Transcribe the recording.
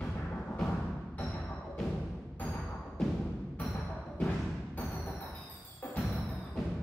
(no speech)